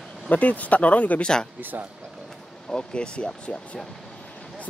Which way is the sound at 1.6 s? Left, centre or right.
Right.